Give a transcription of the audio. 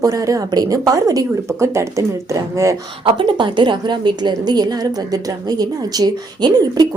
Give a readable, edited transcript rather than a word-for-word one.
போறாரு அப்படின்னு பார்வதி ஒரு பக்கம் தடுத்து நிறுத்துறாங்க. அப்படின்னு பார்த்து ரகுராம் வீட்டுல இருந்து எல்லாரும் வந்துடுறாங்க. என்ன ஆச்சு, என்ன இப்படி?